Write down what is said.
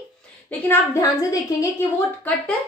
लेकिन आप ध्यान से देखेंगे कि वो कट।